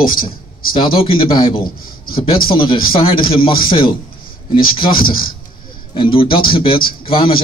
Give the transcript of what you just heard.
Belofte. Staat ook in de Bijbel. Het gebed van een rechtvaardige mag veel en is krachtig. En door dat gebed kwamen ze.